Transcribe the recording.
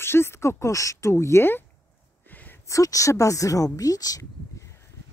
Wszystko kosztuje? Co trzeba zrobić?